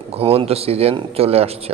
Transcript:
ঘুমন্ত সিজন চলে আসছে।